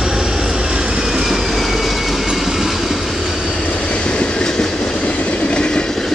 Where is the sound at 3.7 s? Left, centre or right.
Left; by 4.9 s centre.